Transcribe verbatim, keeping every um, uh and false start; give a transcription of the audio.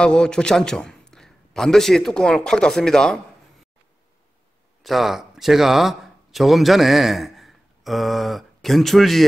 하고 좋지 않죠. 반드시 뚜껑을 콱 닫습니다. 자, 제가 조금 전에 어, 견출지에